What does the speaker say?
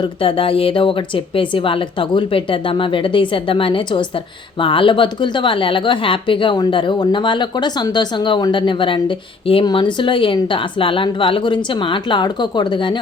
దొరుకుతుందా, ఏదో ఒకటి చెప్పేసి వాళ్ళకి తగులు పెట్టేద్దామా, విడదీసేద్దామా అనే చూస్తారు. వాళ్ళ బతుకులతో వాళ్ళు ఎలాగో హ్యాపీగా ఉండరు, ఉన్న వాళ్ళకు కూడా సంతోషంగా ఉండనివ్వరండి. ఏం మనసులో ఏంటో అసలు అలాంటి వాళ్ళ గురించి మాట్లాడుకోకూడదు. కానీ.